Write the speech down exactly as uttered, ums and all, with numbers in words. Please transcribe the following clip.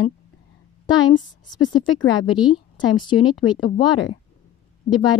Times specific gravity times unit weight of water divided.